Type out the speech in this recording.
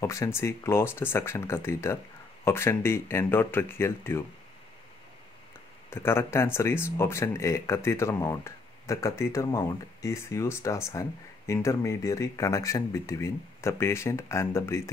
Option C, closed suction catheter. Option D, endotracheal tube. The correct answer is option A, catheter mount. The catheter mount is used as an intermediary connection between the patient and the breathing.